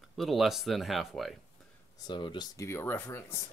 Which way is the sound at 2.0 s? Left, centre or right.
Centre.